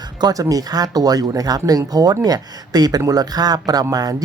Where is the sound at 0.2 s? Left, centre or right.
Right.